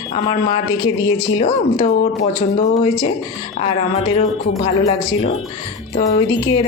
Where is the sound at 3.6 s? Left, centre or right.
Centre.